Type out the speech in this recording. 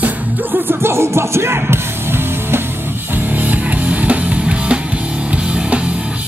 Trochu se pohupat, je!